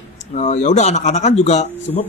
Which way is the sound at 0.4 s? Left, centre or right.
Left.